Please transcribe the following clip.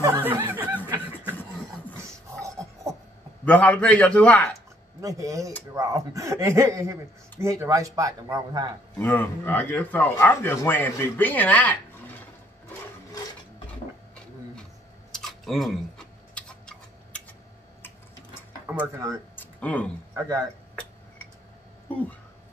The jalapeno too hot. It hit the wrong. It hit me. You hit the right spot the wrong time. No, I guess so. I'm just weighing Big Ben out. I'm working on it. I got it. Ooh.